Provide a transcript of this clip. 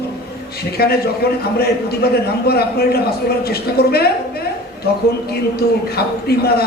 সেখানে যখন আমরা এই প্রতিবাদে নামবার আপনারা এটা বাস্তবায়নের চেষ্টা করবেন, তখন কিন্তু ঘাপটি মারা।